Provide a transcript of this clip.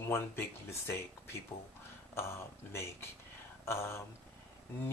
One big mistake people make.